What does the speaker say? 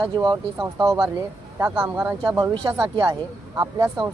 जीवावरती संस्था उभारली त्या कामगारांच्या भविष्यासाठी आहे. आपल्या संस्था.